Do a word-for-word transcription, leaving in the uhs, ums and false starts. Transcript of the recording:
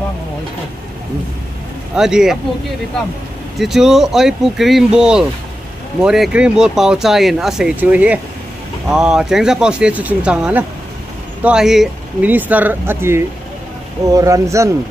Adi. Chi chu oi pu cream ball more cream ball pau chain a sei chu hi. A chengja pau state chu chung chang ana to hi minister ati o Ranjan.